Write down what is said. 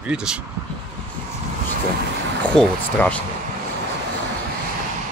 Видишь, что холод страшный.